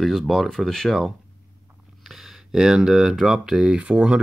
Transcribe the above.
Just bought it for the shell. And dropped a 400